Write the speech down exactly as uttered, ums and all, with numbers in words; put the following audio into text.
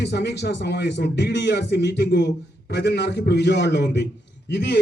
సమీక్షా సమావేశం DDRC meeting పదిన్నరకి ఇప్పుడు విజయవాడలో ఉంది. ఇది.